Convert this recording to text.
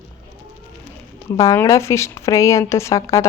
ಬಾಂಗ್ಡಾ fish fry ಅಂತೂ ಸಖತ್.